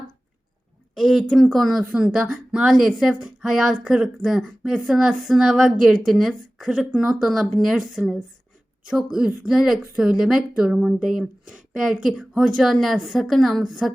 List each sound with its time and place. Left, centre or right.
0.9 s speech: centre